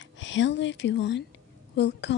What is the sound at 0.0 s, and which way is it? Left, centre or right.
Speech, left.